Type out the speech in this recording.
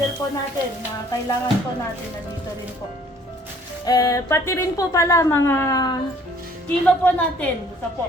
Po natin na kailangan po natin nandito rin po. Eh, pati rin po pala mga kilo po natin. Ito po.